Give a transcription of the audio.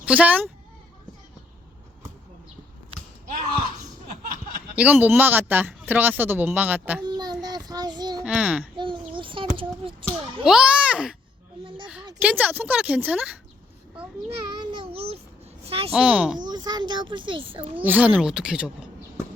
부상? 이건 못 막았다. 들어갔어도 못 막았다. 엄마, 나 사실은 응. 우산 접을 줄 알아. 와! 엄마, 나 사실 손가락 괜찮아? 엄마, 나 사실 우산 접을 수 있어. 우산을 어떻게 접어?